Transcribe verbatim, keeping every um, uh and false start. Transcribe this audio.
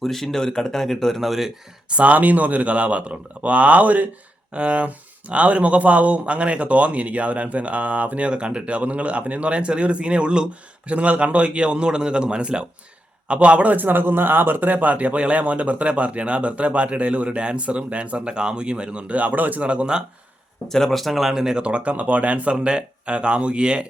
പുരുഷന്റെ ഒരു കടുക്കനൊക്കെ ഇട്ട് വരുന്ന ഒരു സാമി എന്ന് പറഞ്ഞൊരു കഥാപാത്രമുണ്ട്. അപ്പോൾ ആ ഒരു ആ, ആ ഒരു മുഖഭാവവും അങ്ങനെയൊക്കെ തോന്നി എനിക്ക് ആ ഒരു അനുഭവം ആ അഭിനയമൊക്കെ കണ്ടിട്ട്. അപ്പോൾ നിങ്ങൾ അഭിനയം എന്ന് പറയാൻ ചെറിയൊരു സീനേ ഉള്ളൂ, പക്ഷേ നിങ്ങളത് കണ്ടു നോക്കിയാൽ ഒന്നുകൂടെ നിങ്ങൾക്കത് മനസ്സിലാവും. അപ്പോൾ അവിടെ വെച്ച് നടക്കുന്ന ആ ബർത്ത്ഡേ പാർട്ടി, അപ്പോൾ ഇളയ മോന്റെ ബർത്ത്ഡേ പാർട്ടിയാണ്. ആ ബർത്ത്ഡേ പാർട്ടിയുടെ ഇടയിൽ ഒരു ഡാൻസറും ഡാൻസറിന്റെ കാമുകിയും വരുന്നുണ്ട്. അവിടെ വെച്ച് നടക്കുന്ന ചില പ്രശ്നങ്ങളാണ് ഇതിന്റെയൊക്കെ തുടക്കം. അപ്പോൾ ആ ഡാൻസറിന്റെ കാമുകിയെ.